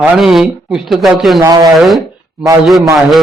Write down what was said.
आणि पुस्तकाचे नाव आहे माझे माहेर.